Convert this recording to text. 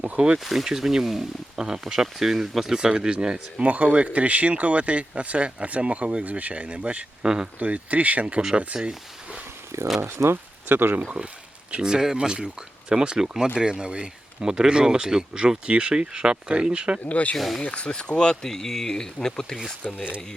Моховик, він щось мені. Ага, по шапці він від маслюка відрізняється. Моховик тріщинковатий, а це моховик звичайний, бач? Ага. Той тріщинками, а По шапці. цей Ясно. Це теж моховик. Чи ні? Це маслюк. Це маслюк. Модриновий. Жовтий. Модриновий маслюк. Жовтіший, шапка інша. Ну, бачиш, як слизькуватий і не потрісканий.